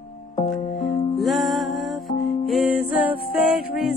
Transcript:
Love is a fate.